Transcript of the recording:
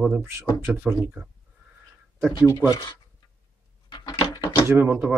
Od przetwornika. Taki układ będziemy montować.